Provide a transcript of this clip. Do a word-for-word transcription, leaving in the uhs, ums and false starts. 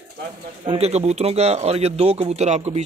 उनके कबूतरों का। और ये दो कबूतर आपको बीच।